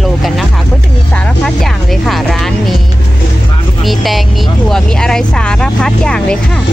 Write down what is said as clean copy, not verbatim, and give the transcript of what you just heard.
โลกันนะคะ ก็จะมีสารพัดอย่างเลยค่ะ ร้านนี้ มีแตงมีถั่วมีอะไรสารพัดอย่างเลยค่ะ